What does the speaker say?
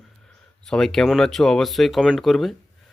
সবাই কেমন আছো অবশ্যই কমেন্ট করবে।